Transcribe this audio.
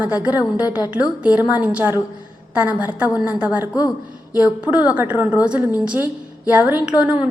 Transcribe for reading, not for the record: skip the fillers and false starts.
దగ్గర ఉండేటట్లు తీర్మానించారు. తన భర్త ఉన్నంత వరకు ఎప్పుడూ 1-2 రోజులు మించి ఎవరింట్లోనూ.